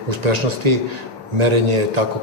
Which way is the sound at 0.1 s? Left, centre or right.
Right.